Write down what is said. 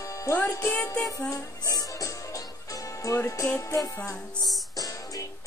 ¿Por qué te vas? ¿Por qué te vas?